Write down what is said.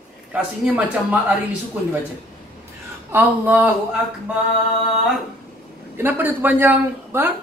Kat sini macam mat arid lisukun dibaca. Allahu Akbar. Kenapa dia terpanjang bar?